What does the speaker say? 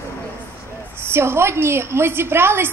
Сьогодні ми зібрались.